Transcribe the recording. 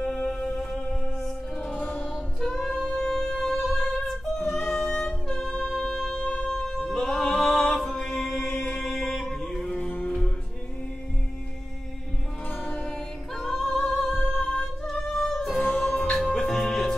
Sculpted splendor. Lovely beauty. Michelangelo. With the